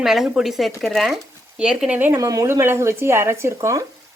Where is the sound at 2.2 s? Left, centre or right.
Right.